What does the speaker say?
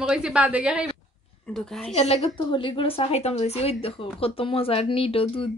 কইছি বাদে গিয়া খাই। এর লাগি তো হলির ঘরো চা খাইতাম যাইছি। ওই দেখো কত মজার নিডো দুধ।